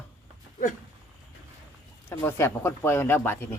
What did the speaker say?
ท่านบ่แซ่บบ่คนป่วยมันแล้วบาดทีนี้